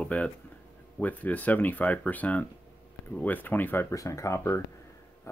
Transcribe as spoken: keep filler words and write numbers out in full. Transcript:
Bit with the seventy-five percent, with twenty-five percent copper.